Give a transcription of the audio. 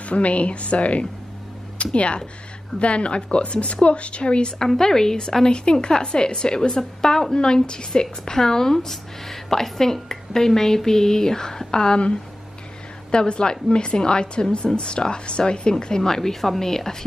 For me, so yeah. Then I've got some squash, cherries and berries, and I think that's it. So it was about £96, but I think they may be, there was like missing items and stuff, so I think they might refund me a few.